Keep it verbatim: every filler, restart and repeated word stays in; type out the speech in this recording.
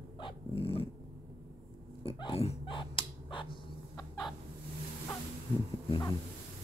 Mm-hmm.